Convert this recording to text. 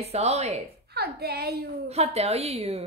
Saw it. How dare you? How dare you?